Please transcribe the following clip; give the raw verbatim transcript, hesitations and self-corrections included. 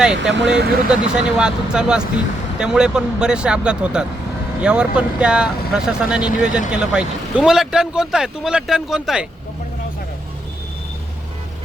आहे, त्यामुळे विरुद्ध दिशेने वाहतूक चालू असती, त्यामुळे पण बरेचसे अपघात होतात. यावर पण त्या प्रशासनाने नियोजन केलं पाहिजे. तुम्हाला टर्न कोणता आहे? तुम्हाला टर्न कोणता आहे?